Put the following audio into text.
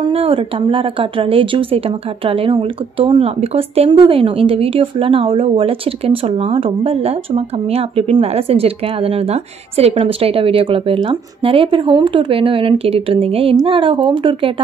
ஒரு டம்ளரை காட்டுறாலே, ஜூஸ் ஐட்டமை காட்டுறாலேன்னு உங்களுக்கு தோணலாம். Because தெம்பு வேணும். இந்த வீடியோ ஃபுல்லாக நான் அவ்வளோ உழைச்சிருக்கேன்னு சொல்லலாம். ரொம்ப இல்லை, சும்மா கம்மியாக அப்படி இப்படின்னு வேலை செஞ்சுருக்கேன், அதனால தான். சரி, இப்போ நம்ம ஸ்ட்ரைட்டாக வீடியோக்குள்ளே போயிடலாம். நிறைய பேர் ஹோம் டூர் வேணும் வேணும்னு கேட்டுட்டு இருந்தீங்க. என்னடா ஹோம் டூர் கேட்டால்